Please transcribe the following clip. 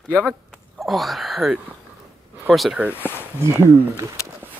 You have a... Oh, that hurt. Of course it hurt. Dude.